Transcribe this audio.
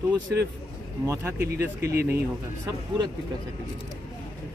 तो वो सिर्फ मोथा के लीडर्स के लिए नहीं होगा, सब पूरा तिपरासा के लिए।